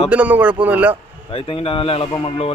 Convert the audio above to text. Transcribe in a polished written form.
ഫുഡിനൊന്നും കുഴപ്പമൊന്നുമില്ല. കൈത്തെങ്ങിന്റെ നല്ല എളുപ്പം.